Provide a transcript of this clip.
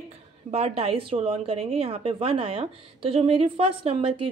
Bar dice roll on करेंगे, यहाँ पे 1 आया तो जो मेरी फर्स्ट नंबर की।